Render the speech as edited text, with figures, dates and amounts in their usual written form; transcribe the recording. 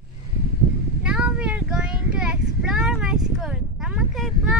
Now we are going to explore my school. നമുക്ക് ഇപ്പോൾ